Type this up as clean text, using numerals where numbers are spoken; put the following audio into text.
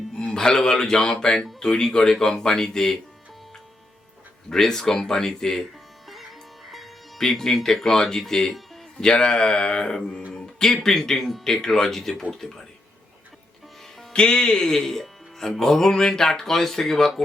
ভালো ভালো জামা প্যান্ট তৈরি করে কোম্পানিতে, ড্রেস কোম্পানিতে, প্রিন্টিং টেকনোলজিতে, যারা কে প্রিন্টিং টেকনোলজিতে পড়তে পারে, কে government art college থেকে বা।